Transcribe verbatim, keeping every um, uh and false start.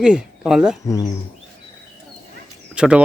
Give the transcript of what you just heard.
কি কামালদা? হুম। ছোট।